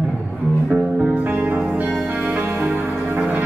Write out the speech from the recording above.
(no speech)